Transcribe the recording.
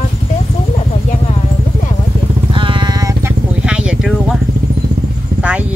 Té xuống là thời gian là lúc nào hả chị? Chắc 12 giờ trưa quá. Tại vì.